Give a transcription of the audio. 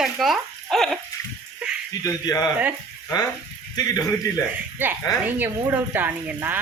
தூக்கிட்டு வந்துட்டியா? தூக்கிட்டு வந்துட்டீல? இல்ல, நீங்க மூட் அவுட் ஆனீங்கன்னா.